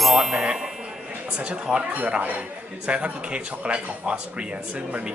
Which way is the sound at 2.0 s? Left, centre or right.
Right.